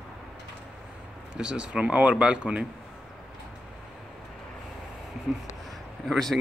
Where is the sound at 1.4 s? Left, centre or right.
Centre.